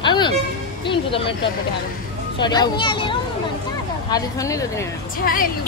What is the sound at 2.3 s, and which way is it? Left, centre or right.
Speech, centre.